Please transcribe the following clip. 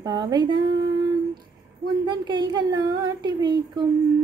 பாவைதான் உந்தன் கைகள் ஆட்டி வைக்கும்.